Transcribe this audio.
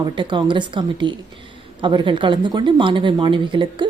மாவட்ட காங்கிரஸ் கமிட்டி அவர்கள் கலந்து கொண்டு மாணவ மாணவிகளுக்கு.